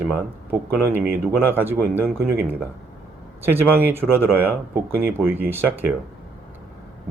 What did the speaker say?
복근은 이미 누구나 가지고 있는 근육입니다. 체지방이 줄어들어야 복근이 보이기 시작해요.